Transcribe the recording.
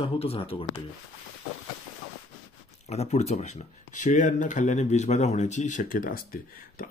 होतच राहतो कंटिन्यू. आता पुढचा प्रश्न, शिळे अन्न खाल्ल्याने विषबाधा होण्याची शक्यता असते. तर